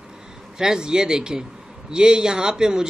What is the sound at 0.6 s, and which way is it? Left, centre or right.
A man's voice, right.